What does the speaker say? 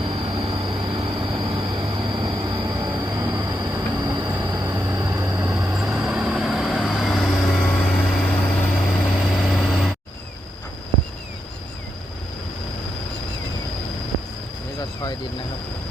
นี่ก็ทอยดินนะครับ